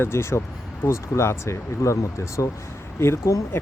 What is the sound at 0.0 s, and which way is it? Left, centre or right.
Speech, left.